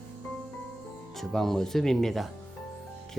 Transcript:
주방 모습입니다.